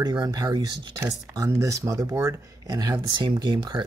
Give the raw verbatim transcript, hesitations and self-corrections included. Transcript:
Already run power usage tests on this motherboard and I have the same game cart.